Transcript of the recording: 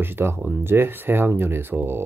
것이다. 언제? 새 학년에서.